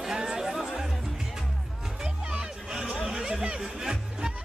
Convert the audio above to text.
Para checar otra vez el internet.